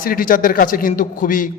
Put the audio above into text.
টিচারদের কাছে কিন্তু খুবই।